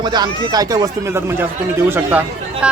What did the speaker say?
मध्ये आणखी काय काय वस्तू मिळतात, म्हणजे असं तुम्ही देऊ शकता?